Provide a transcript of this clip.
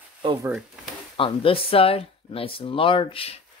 Over on this side, nice and large.